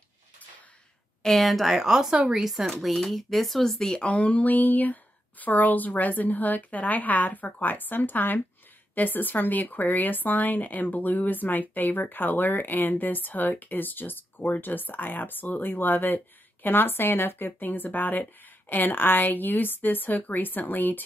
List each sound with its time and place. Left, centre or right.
1.2 s speech: centre
3.9 s speech: left